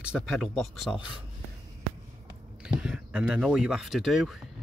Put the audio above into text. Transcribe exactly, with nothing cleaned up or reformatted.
The pedal box off, and then all you have to do